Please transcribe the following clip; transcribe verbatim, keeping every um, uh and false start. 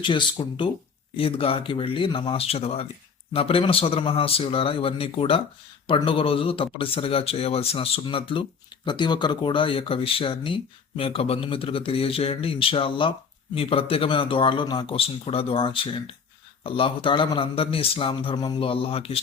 చేసుకుంటూ ఈద్గాహ్కి వెళ్ళి నమాజ్ చదవాలి. నా ప్రేమన సోదర మహాశివులారా, ఇవన్నీ కూడా పండుగ రోజు తప్పనిసరిగా చేయవలసిన సున్నత్లు. ప్రతి ఒక్కరు కూడా ఈ యొక్క విషయాన్ని మీ యొక్క బంధుమిత్రులకు తెలియజేయండి. ఇన్షా అల్లా మీ ప్రత్యేకమైన దుఆలో నా కోసం కూడా దుఆ చేయండి. అల్లాహు తాలా మనందరినీ ఇస్లాం ధర్మంలో అల్లాహకి.